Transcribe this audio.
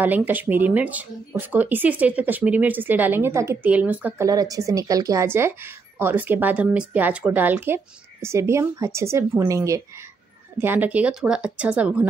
डालेंगे कश्मीरी मिर्च। उसको इसी स्टेज पे कश्मीरी मिर्च इसलिए डालेंगे ताकि तेल में उसका कलर अच्छे से निकल के आ जाए। और उसके बाद हम इस प्याज को डाल के इसे भी हम अच्छे से भूनेंगे। ध्यान रखिएगा थोड़ा अच्छा सा भुना।